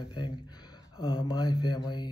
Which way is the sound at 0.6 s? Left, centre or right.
Centre.